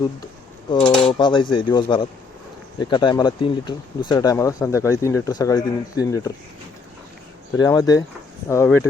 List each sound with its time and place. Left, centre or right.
0.8 s cutlery: centre
1.1 s speech: centre
7.6 s speech: centre